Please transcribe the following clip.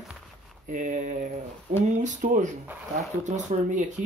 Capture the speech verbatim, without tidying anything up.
É, um estojo, tá? Que eu transformei aqui.